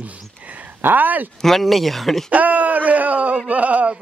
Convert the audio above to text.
હાલ. મને નહીં આવડી. અરે બાપ.